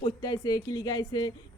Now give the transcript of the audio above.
কইতে আইছে, কি লিগা আইছে।